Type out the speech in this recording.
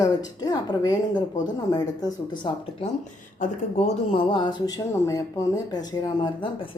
வச்சுட்டு அப்புறம் வேணுங்கிற போது நம்ம எடுத்து சுட்டு சாப்பிட்டுக்கலாம். அதுக்கு கோதுமை மாவு ஆஸ் யூஷுவல் நம்ம எப்போவுமே பிசைகிற மாதிரி தான்.